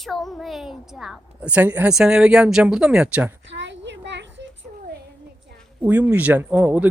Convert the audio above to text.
Olmayacağım. Sen eve gelmeyeceksin, burada mı yatacaksın? Hayır, ben hiç uyumayacağım. Uyumayacaksın. O da.